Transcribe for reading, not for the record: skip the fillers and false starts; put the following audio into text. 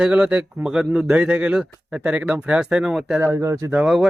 થઈ ગયેલો, તે મગજનું દહીં થઈ ગયેલું. અત્યારે એકદમ ફ્રેશ થઈને હું અત્યારે આવી ગયો છું ધાબા ઉપર.